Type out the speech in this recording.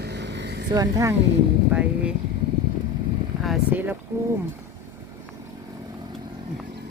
ส่วนทางนี้ไป เสลภูมิ